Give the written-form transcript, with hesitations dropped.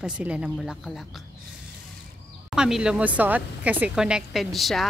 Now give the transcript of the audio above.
Pa sila ng bulaklak. Kami lumusot kasi connected siya.